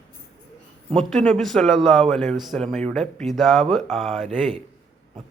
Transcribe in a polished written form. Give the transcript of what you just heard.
മുത്തുനബി സല്ലല്ലാഹു അലൈഹി വസല്ലമയുടെ പിതാവ് ആര്?